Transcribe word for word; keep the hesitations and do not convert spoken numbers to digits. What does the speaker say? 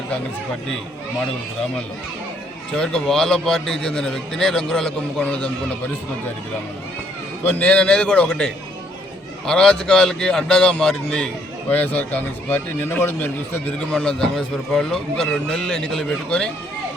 Congress party Madugula గ్రామంలో చివరికి వాళ్ళ పార్టీకి చెందిన వ్యక్తినే రంగురాళ్ళ కుంభకోణంలో చంపుకున్న పరిస్థితి వచ్చారు ఈ గ్రామంలో. సో నేననేది కూడా ఒకటే, అరాచకాలకి అడ్డగా మారింది వైఎస్ఆర్ కాంగ్రెస్ పార్టీ. నిన్న కూడా మీరు చూస్తే దుర్గి మండలం జంగమేశ్వరపాడులో ఇంకా రెండు నెలలు ఎన్నికలు పెట్టుకొని.